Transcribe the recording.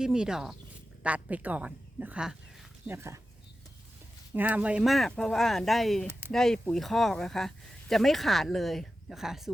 ที่มีดอกตัดไปก่อนนะคะเนี่ยค่ะ งามไวมากเพราะว่าได้ปุ๋ยคอกนะคะ จะไม่ขาดเลยนะคะ